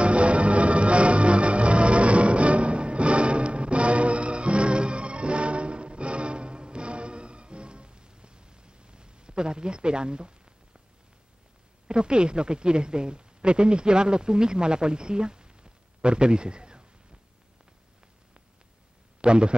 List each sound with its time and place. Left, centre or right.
0.0 s music: right
11.9 s a woman's voice: right
19.2 s a man's voice: right